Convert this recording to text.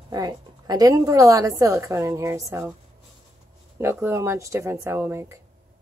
Alright, I didn't put a lot of silicone in here, so no clue how much difference that will make.